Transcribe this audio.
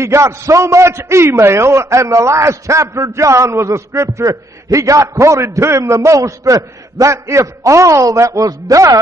He got so much email, and the last chapter of John was a scripture he got quoted to him the most, that if all that was done